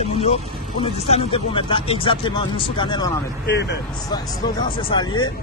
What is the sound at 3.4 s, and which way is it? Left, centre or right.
Speech, left.